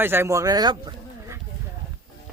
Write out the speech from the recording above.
ไม่ใส่หมวกเลยนะครับ